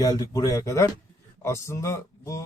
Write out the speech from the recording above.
Geldik buraya kadar. Aslında bu